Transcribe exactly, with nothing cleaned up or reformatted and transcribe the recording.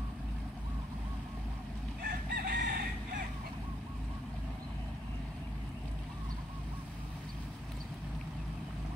(no speech)